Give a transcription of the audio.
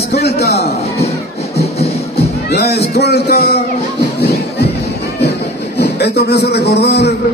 Escolta. La escolta. Esto me hace recordar.